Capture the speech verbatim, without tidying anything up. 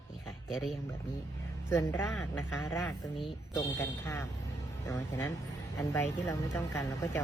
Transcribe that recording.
นี่ค่ะ จะเรียงแบบนี้ ส่วนรากนะคะ รากตรงนี้ตรงกันข้าม เนาะฉะนั้นอันใบที่เราไม่ต้องการเราก็จะ